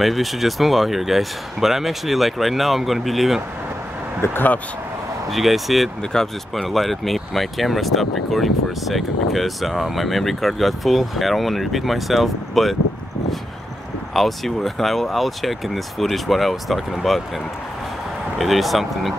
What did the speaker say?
Maybe we should just move out here, guys. But I'm actually like, right now I'm going to be leaving the cops. Did you guys see it? The cops just pointed a light at me. My camera stopped recording for a second because my memory card got full. I don't want to repeat myself, but I'll see what I'll check in this footage what I was talking about, and if there is something